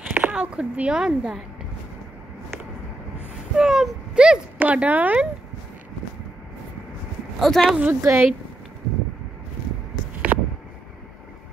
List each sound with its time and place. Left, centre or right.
0.1 s speech: right
1.0 s a woman's voice: centre
3.5 s speech: centre
4.6 s speech: right
7.3 s speech: centre
7.6 s a woman's voice: centre
7.9 s speech: right
10.3 s a sound: right